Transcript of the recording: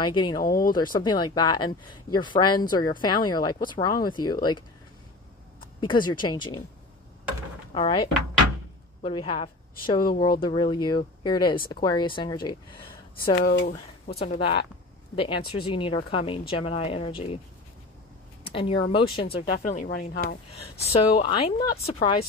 I getting old or something like that? And your friends or your family are like, what's wrong with you? Like, because you're changing. All right. What do we have? Show the world the real you. Here it is, Aquarius energy. So what's under that? The answers you need are coming, Gemini energy. And your emotions are definitely running high. So I'm not surprised.